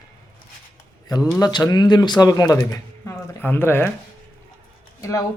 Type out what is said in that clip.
ಎಲ್ಲ ಚಂದ ಮಿಕ್ಸ್ ಆಗ್ಬೇಕು ನೋಡೋದೀಗ. ಹೌದ್ರಿ. ಅಂದರೆ ಇಲ್ಲ.